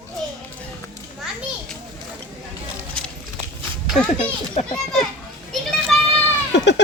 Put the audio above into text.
मामी, मामी, इकडे बघ, इकडे बघ.